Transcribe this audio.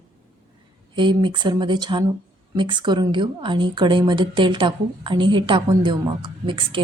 हे मिक्सरमध्ये छान मिक्स करून घेऊ आणि कढईमध्ये तेल टाकू आणि हे टाकून देऊ मग मिक्स केलं.